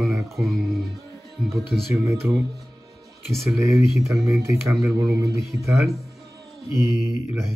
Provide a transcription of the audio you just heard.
Con un potenciómetro que se lee digitalmente y cambia el volumen digital, y las